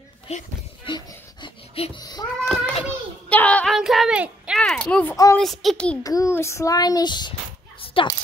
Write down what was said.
I'm coming. Move all this icky goo, slimish stuff.